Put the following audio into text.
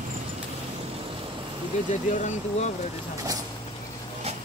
Udah jadi orang tua berarti sana.